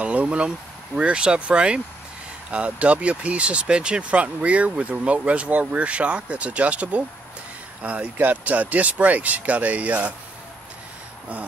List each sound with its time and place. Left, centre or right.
0.0 s speech: right